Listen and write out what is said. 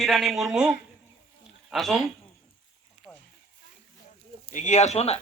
রানী মুর্মু, আসুন, এগিয়ে আসুন।